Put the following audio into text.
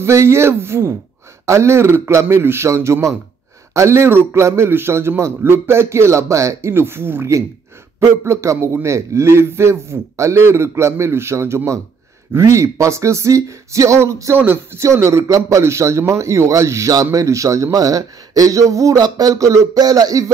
Réveillez-vous. Allez réclamer le changement. Allez réclamer le changement. Le père qui est là-bas, hein, il ne fout rien. Peuple camerounais, levez-vous. Allez réclamer le changement. Oui, parce que si on ne réclame pas le changement, il n'y aura jamais de changement. Hein. Et je vous rappelle que le père, là, il veut